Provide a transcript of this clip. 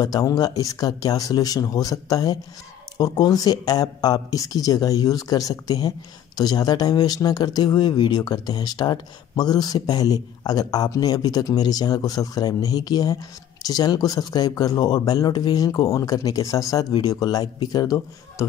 बताऊंगा इसका क्या सोल्यूशन हो सकता है और कौन से ऐप आप इसकी जगह यूज़ कर सकते हैं। तो ज़्यादा टाइम वेस्ट ना करते हुए वीडियो करते हैं स्टार्ट। मगर उससे पहले अगर आपने अभी तक मेरे चैनल को सब्सक्राइब नहीं किया है तो चैनल को सब्सक्राइब कर लो और बेल नोटिफिकेशन को ऑन करने के साथ साथ वीडियो को लाइक भी कर दो। तो।